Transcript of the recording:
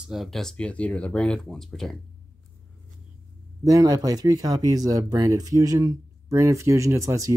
Of Despia Theater of the Branded once per turn. Then I play 3 copies of Branded Fusion. Branded Fusion just lets you